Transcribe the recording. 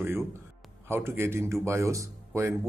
You how to get into BIOS when.